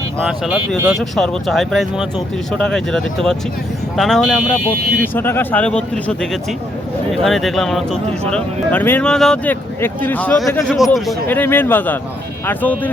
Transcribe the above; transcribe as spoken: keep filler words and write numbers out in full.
মাশাআল্লাহ। প্রিয় দর্শক, সর্বোচ্চ হাই প্রাইস মনে হয় চৌত্রিশশো টাকায় যেটা দেখতে পাচ্ছি। তা না হলে আমরা বত্রিশশো টাকা, সাড়ে বত্রিশশো দেখেছি, এখানে দেখলাম আমরা চৌত্রিশশো টাকা। মানে মেন বাজার হচ্ছে একত্রিশশো থেকে, এটাই মেন বাজার। আর চৌত্রিশ।